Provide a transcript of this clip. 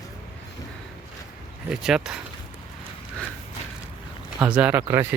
याच्यात 1000-1100.